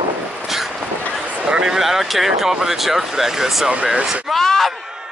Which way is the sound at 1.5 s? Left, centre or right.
Right.